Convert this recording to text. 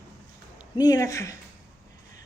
นี่แหละค่ะ